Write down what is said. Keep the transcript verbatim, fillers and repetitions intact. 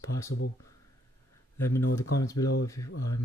Possible. Let me know in the comments below if I'm